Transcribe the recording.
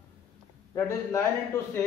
That is 9 into 6.